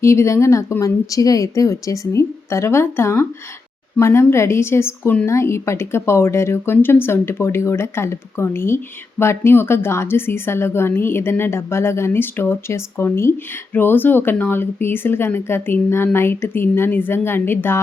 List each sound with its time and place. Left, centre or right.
0.0 s a woman's voice: left